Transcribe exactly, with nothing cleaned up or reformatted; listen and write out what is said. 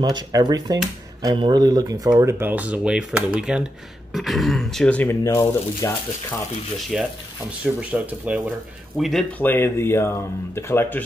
Much everything. I am really looking forward to Bells is away for the weekend. She doesn't even know that we got this copy just yet. I'm super stoked to play it with her. We did play the um, the collector's